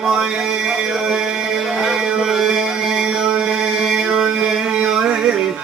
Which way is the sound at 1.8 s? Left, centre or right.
Centre.